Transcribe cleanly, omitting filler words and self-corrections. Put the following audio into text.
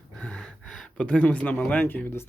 Подивимось на маленьких.